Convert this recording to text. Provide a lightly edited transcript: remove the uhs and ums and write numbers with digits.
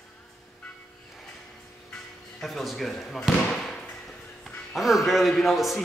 That feels good. I'm not gonna lie. I remember barely being able to see.